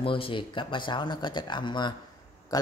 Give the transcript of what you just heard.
Thì K36 nó có chất âm.